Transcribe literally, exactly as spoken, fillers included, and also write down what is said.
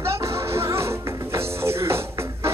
That's the truth. That's the truth.